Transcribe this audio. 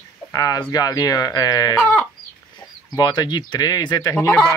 As galinhas bota de 3, aí termina.